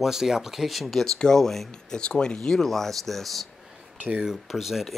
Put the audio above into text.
Once the application gets going, it's going to utilize this to present